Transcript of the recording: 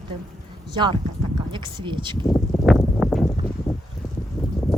Ярка така, як свічки.